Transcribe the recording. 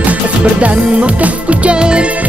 Es verdad lo que escuché.